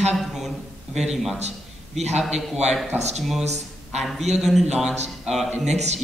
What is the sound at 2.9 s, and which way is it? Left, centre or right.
Speech, right.